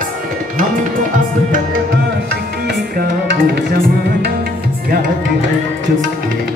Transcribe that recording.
हमको अब तक आशिकी का वो जमाना याद है। चुपके।